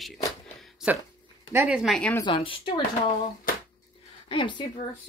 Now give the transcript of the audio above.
So that is my Amazon storage haul. I am super,